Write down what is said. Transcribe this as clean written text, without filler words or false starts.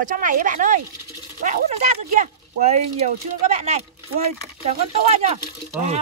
Ở trong này ấy bạn ơi. Wow, nó ra rồi kìa. Uầy, nhiều chưa các bạn này. Uầy, trời con to nhờ. Ừ.